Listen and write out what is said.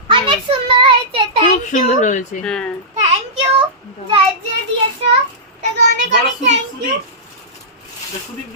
অনেক সুন্দর হয়েছে। Thank you. খুব সুন্দর হয়েছে। হ্যাঁ। Thank you, যার যে দিয়েছো তাকে অনেক অনেক thank you. Sudip.